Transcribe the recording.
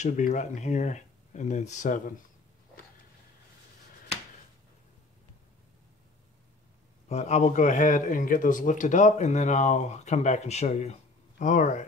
Should be right in here, and then 7. But I will go ahead and get those lifted up, and then I'll come back and show you. All right.